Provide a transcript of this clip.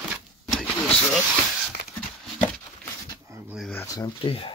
Take this up. I believe that's empty.